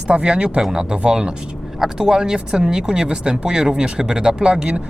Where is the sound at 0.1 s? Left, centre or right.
Right.